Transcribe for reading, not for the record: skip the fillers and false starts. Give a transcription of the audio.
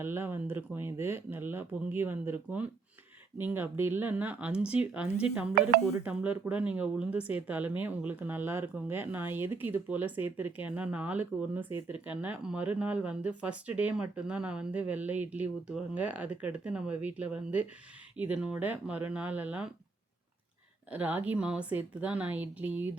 நல்லா வந்திருக்கும். இது நல்லா பொங்கி வந்திருக்கும். நீங்கள் அப்படி இல்லைன்னா 5 டம்ளருக்கு ஒரு டம்ளர் கூட நீங்கள் உளுந்து சேர்த்தாலுமே உங்களுக்கு நல்லா இருக்குங்க. நான் எதுக்கு இது போல் சேர்த்துருக்கேன்னா, 4க்கு 1 சேர்த்துருக்கேன்னா, மறுநாள் வந்து ஃபஸ்ட்டு டே மட்டும்தான் நான் வந்து வெள்ளை இட்லி ஊற்றுவேங்க. அதுக்கடுத்து நம்ம வீட்டில் வந்து இதனோட மறுநாளெல்லாம் ராகி மாவு சேர்த்து தான் நான் இட்லி.